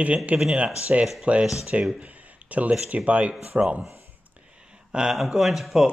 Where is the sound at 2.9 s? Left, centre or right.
Right.